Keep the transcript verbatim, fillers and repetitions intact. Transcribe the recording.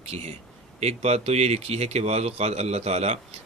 लिखी हैं। एक बात तो ये लिखी है कि बाज़ औक़ात अल्लाह ताला।